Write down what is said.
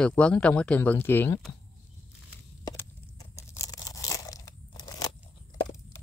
Được quấn trong quá trình vận chuyển.